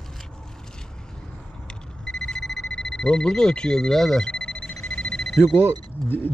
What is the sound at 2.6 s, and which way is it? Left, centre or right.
Speech, left.